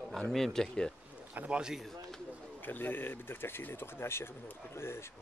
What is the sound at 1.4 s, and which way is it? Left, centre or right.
Speech, centre.